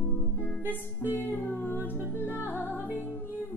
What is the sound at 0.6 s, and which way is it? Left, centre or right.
Music, left.